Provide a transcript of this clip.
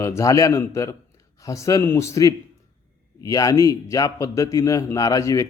झाल्यानंतर हसन मुश्रीफ यांनी ज्या पद्धतीनं नाराजी व्यक्त